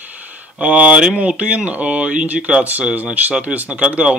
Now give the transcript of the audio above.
Remote in, индикация, значит, соответственно, когда у